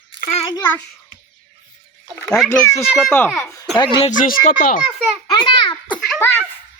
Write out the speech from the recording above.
হ্যাঁ, এক গ্লাস। এক গ্লাস জুস কত? এক গ্লাস জুস কত? আছে এটা 5।